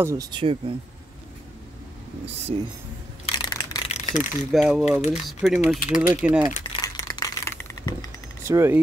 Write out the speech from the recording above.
Was tripping. Let's see. Check this bad boy, but this is pretty much what you're looking at. It's real easy.